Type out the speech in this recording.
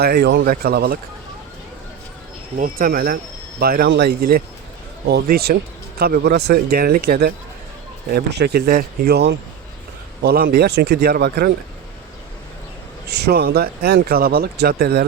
Bayağı yoğun ve kalabalık. Muhtemelen bayramla ilgili olduğu için tabi burası genellikle de bu şekilde yoğun olan bir yer. Çünkü Diyarbakır'ın şu anda en kalabalık caddelerinden.